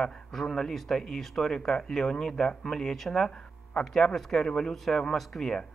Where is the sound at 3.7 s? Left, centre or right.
Centre.